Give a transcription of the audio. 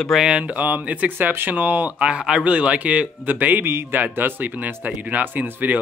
The brand, it's exceptional. I really like it. The baby that does sleep in this, that you do not see in this video,